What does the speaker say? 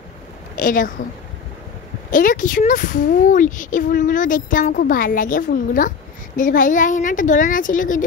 এই দেখো, এটা কি সুন্দর ফুল, এই ফুলগুলো দেখতে আমার খুব ভালো লাগে। ফুলগুলো দেখতে ভালো লাগে। এখানে একটা দোলনা ছিল, কিন্তু।